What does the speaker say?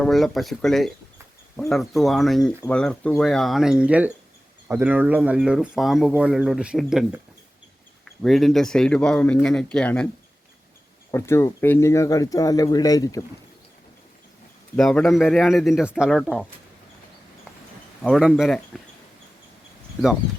ഉള്ള പശുക്കളെ വളർത്തുകയാണെങ്കിൽ അതിനുള്ള നല്ലൊരു ഫാം പോലുള്ളൊരു ഷെഡുണ്ട്. വീടിന്റെ സൈഡ് ഭാഗം ഇങ്ങനെയൊക്കെയാണ്. കുറച്ച് പെയിൻറ്റിങ്ങൊക്കെ അടിച്ചാൽ നല്ല വീടായിരിക്കും. ഇതവിടം വരെയാണ് ഇതിന്റെ സ്ഥലം കേട്ടോ. അവിടം വരെ ഇതോ.